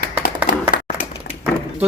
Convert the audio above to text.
तो।